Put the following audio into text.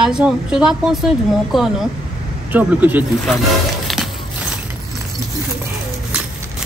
L'argent, je dois prendre soin de mon corps, non? Tu as oublié que j'ai deux femmes.